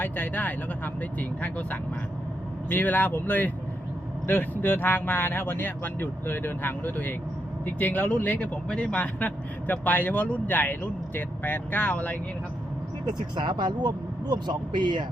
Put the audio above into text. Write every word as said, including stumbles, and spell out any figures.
ว้ใจได้แล้วก็ทำได้จริงท่านก็สั่งมา มีเวลาผมเลย เดินเดินทางมานะฮะวันเนี้ยวันหยุดเลยเดินทางมาด้วยตัวเอง จริง ๆ แล้วรุ่นเล็กเนี่ยผมไม่ได้มานะจะไปเฉพาะรุ่นใหญ่รุ่นเจ็ดแปดเก้าอะไรอย่างเงี้ยนะครับ นี่ก็ศึกษามาร่วมร่วมสองปีอ่ะ